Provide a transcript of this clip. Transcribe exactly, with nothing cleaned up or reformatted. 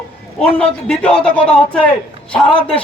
অন্য দ্বিতীয়ত কথা হচ্ছে, সারা দেশ।